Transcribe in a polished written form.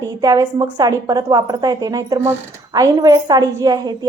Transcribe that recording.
त्यावेळेस मग साडी परत वापरता येते, नाहीतर मग ऐन वेळेस साडी जी आहे ती.